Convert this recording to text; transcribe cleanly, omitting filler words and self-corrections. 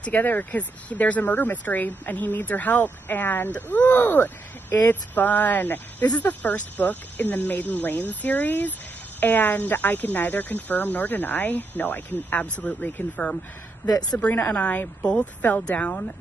Together because there's a murder mystery and he needs her help, and ooh, it's fun. This is the first book in the Maiden Lane series, and I can neither confirm nor deny, no, I can absolutely confirm that Sabrina and I both fell down.